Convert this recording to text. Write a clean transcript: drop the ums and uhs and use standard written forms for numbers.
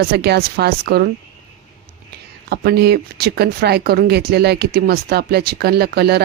असं gas fast करून आपण हे चिकन फ्राय करून घेतलेलं आहे. किती मस्त आपल्या चिकनला कलर.